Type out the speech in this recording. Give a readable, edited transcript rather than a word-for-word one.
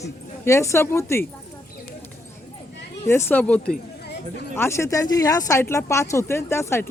हे सब होती, हे सब होती. असे त्यांची ह्या साईडला पाच होते आणि त्या साईडला.